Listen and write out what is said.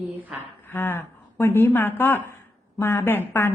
ค่ะ ค่ะ วันนี้มาก็มาแบ่งปัน